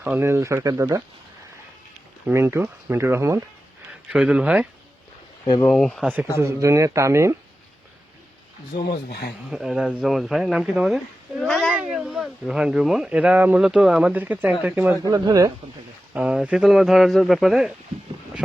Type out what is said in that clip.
অনিল সরকার দাদা, মিন্টু মিন্টু রহমান, শহীদুল ভাই এবং আছে কিছু জুনিয়র তামিম, জমজ ভাই। এরা যমজ ভাই। নাম কি তোমাদের? রোহান, রুমন। এরা মূলত আমাদেরকে চ্যাংটাকি মাছগুলো ধরে চিতল মাছ ধরার ব্যাপারে।